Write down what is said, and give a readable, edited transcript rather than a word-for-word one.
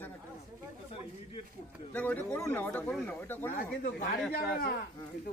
দেখো, ওইটা করুন না, ওটা করুন না, ওটা করুন না। কিন্তু গাড়ি যাবে না।